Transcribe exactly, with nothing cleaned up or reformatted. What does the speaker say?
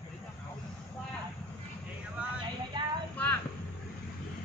Ba.